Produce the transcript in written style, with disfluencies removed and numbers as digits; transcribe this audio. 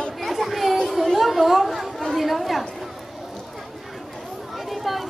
Trước khi xuống nước đúng không? Còn gì nữa không nhỉ? Đi bơi.